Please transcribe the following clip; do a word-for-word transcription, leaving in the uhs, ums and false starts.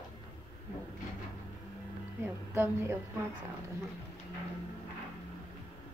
还有根，还有花枣的哈。